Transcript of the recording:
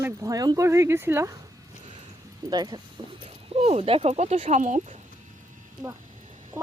অনেক ভয়ঙ্কর হয়ে গেছিল। দেখো, ও দেখো কত শামুক। বাহ।